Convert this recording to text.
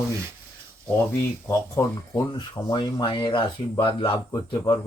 কবে কখন কোন সময় মায়ের আশীর্বাদ লাভ করতে পারবো।